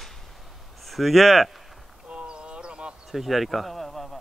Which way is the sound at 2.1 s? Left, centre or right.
Centre.